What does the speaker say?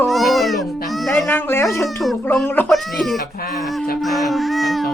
แล้วก็ลงตาม ได้นั่งแล้วยังถูกลงรถ นี่ อีก สภาพทั้งสอง